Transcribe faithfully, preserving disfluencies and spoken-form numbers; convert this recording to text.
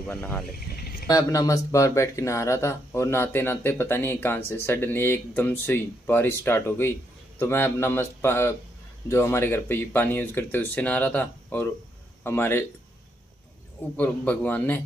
बार नहा लेते हैं। मैं अपना मस्त बाहर बैठ के नहा रहा था और नहाते नहाते पता नहीं कहाँ से सडनली एकदम से ही बारिश स्टार्ट हो गई। तो मैं अपना मस्त जो हमारे घर पे पानी यूज़ करते उससे नहा रहा था और हमारे ऊपर भगवान ने।